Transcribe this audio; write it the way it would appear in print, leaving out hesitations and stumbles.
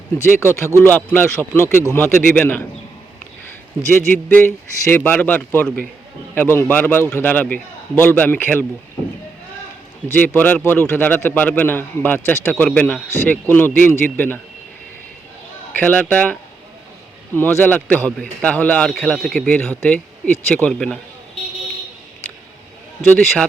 যে কথাগুলো আপনার স্বপ্নকে ঘুমাতে দিবে না। যে জিতবে সে বারবার পড়বে এবং বারবার উঠে দাঁড়াবে, বলবে আমি খেলব। যে পড়ার পর উঠে দাঁড়াতে পারবে না বা চেষ্টা করবে না, সে কোনো দিন জিতবে না। খেলাটা মজা লাগতে হবে, তাহলে আর খেলা থেকে বের হতে ইচ্ছে করবে না। যদি 7।